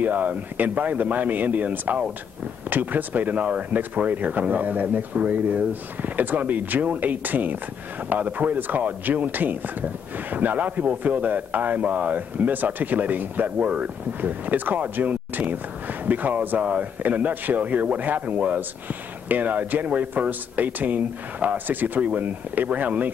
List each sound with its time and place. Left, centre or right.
0.0 s a man's voice: right